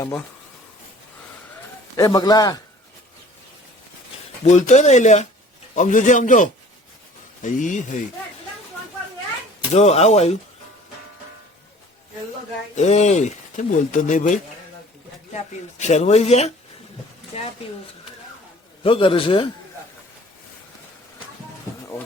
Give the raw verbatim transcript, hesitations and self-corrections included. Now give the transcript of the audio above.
આમાં. એ મગલા, બોલતો નહીં લ્યા. આમ જોજે, આમ જો. હઈ હઈ, જો આવું આવ્યું. એ કેમ બોલતો નહીં ભાઈ? ચા પીવું. શરમાઈ ગયા? ચા પીવું છું. શું કરે છે?